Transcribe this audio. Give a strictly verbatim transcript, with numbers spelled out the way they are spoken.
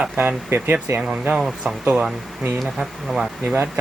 การเปรียบเทียบเสียงของเจ้า สอง ตัวนี้นะครับ ระหว่าง Nivus.